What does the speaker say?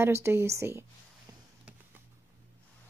Letters do you see?